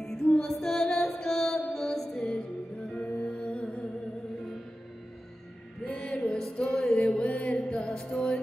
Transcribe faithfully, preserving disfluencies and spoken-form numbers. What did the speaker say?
Hasta las ganas de llorar. Pero estoy de vuelta, estoy.